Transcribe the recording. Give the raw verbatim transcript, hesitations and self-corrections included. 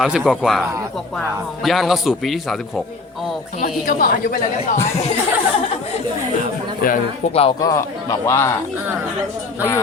สามสิบ กว่ากว่า กว่ากว่าๆของ ย่างเข้าสู่ปีที่ สามสิบหก โอเค เมื่อกี้ก็บอกอายุไปแล้วเรียบร้อย อย่างพวกเราก็แบบว่า อ่าเราอยู่